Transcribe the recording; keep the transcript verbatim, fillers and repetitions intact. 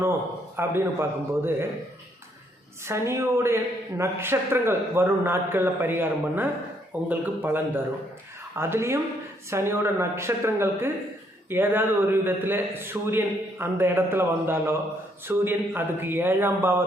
அப்படின்னு பார்க்கும்போது சனியோடைய நட்சத்திரங்கள் வரும் நாட்களில் பரிகாரம் பண்ணால் உங்களுக்கு பலன் தரும். அதுலேயும் சனியோட நட்சத்திரங்களுக்கு ஏதாவது ஒரு விதத்தில் சூரியன் அந்த இடத்துல வந்தாலோ, சூரியன் அதுக்கு ஏழாம் பாவ.